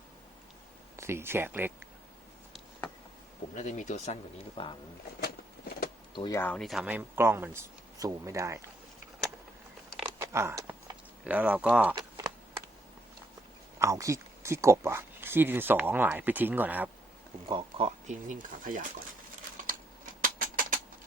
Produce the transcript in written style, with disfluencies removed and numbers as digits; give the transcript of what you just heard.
สี่แฉกเล็ก ผมน่าจะมีตัวสั้นกว่านี้หรือเปล่า ตัวยาวนี่ทำให้กล้องมันซูมไม่ได้ แล้วเราก็ เอาขี้กบอ่ะ ขี้ดินสอหลายไปทิ้งก่อนนะครับ ผมขอเคาะทิ้งนิ่งถังขยะก่อน